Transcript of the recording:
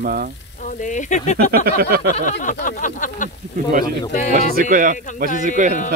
마. 네. 맛있을 거야. 맛있을 거야.